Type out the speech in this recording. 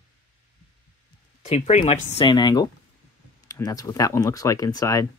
To pretty much the same angle. And that's what that one looks like inside.